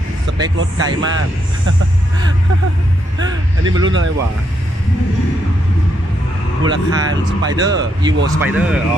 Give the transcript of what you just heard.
สเปครถไกลมาก อันนี้มันรุ่นอะไรวะ Huracan Spyder Evo Spyder.